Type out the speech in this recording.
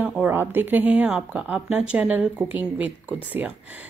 और आप देख रहे हैं आपका अपना channel cooking with Qudsia.